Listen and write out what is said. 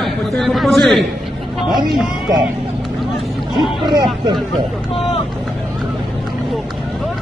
Pojďte je podpořit. Na místo. Připravte se.